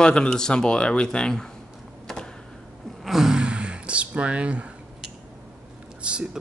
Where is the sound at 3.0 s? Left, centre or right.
Centre.